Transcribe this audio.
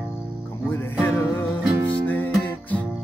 Come with a head of snakes.